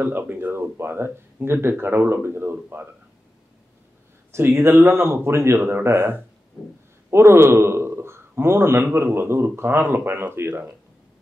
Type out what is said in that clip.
அப்படிங்கிறது ஒரு பாதை, இங்கிட்டு கடவுள் அப்படிங்கிறது ஒரு பாதை. சரி, இதெல்லாம் நம்ம புரிஞ்சுக்கிறத விட ஒரு 3 நண்பர்கள் வந்து ஒரு காரில் பயணம் செய்கிறாங்க.